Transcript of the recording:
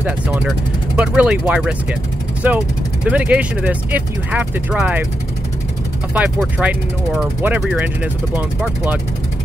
That cylinder, but really, why risk it? So the mitigation of this, if you have to drive a 5.4 Triton or whatever your engine is with a blown spark plug,